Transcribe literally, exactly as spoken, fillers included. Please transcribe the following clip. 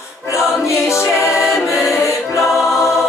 Plon niesiemy, plon.